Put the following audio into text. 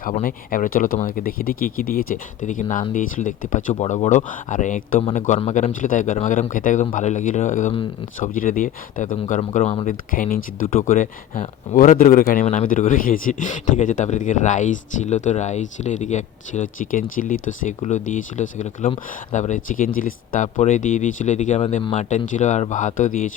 খাবো না। এবারে চলো তোমাদেরকে দেখিয়ে দিই কী কী দিয়েছে। তো এদিকে নান দিয়েছিল, দেখতে পাচ্ছ বড় বড়, আর একদম মানে গরমা গরম ছিল, তাই গরমা গরম খেতে একদম ভালো লাগছিল একদম সবজিটা দিয়ে। তাই একদম গরম গরম আমরা খেয়ে নিয়েছি দুটো করে। হ্যাঁ, ওরা দুটো করে খায়নি, মানে আমি দুটো করে খেয়েছি, ঠিক আছে। তারপরে এদিকে রাইস ছিল, তো রাইস ছিল, এদিকে এক ছিল চিকেন চিলি, তো সেগুলো দিয়েছিলো, সেগুলো খেলাম। তারপরে চিকেন চিলি, তারপরে দিয়ে দিয়েছিলো এদিকে আমাদের মাটন ছিল আর ভাতও দিয়েছিল।